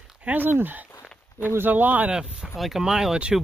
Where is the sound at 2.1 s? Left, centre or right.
Centre.